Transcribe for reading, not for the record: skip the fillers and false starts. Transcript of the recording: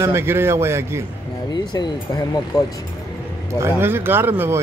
Me quiero ir a Guayaquil. Me avisa y cogemos coche. En ese carro me voy.